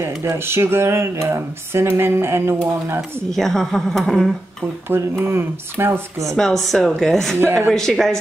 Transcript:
The sugar, the cinnamon, and the walnuts. Yum. We put, smells good. Smells so good. Yeah. I wish you guys